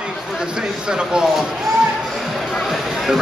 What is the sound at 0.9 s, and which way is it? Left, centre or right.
Speech, centre.